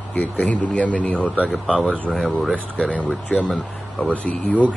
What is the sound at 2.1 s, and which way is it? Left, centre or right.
Speech, centre.